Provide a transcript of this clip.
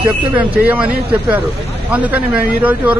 చెప్తే మేము చేయమని చెప్పారు. అందుకని మేము ఈ రోజు వరకు.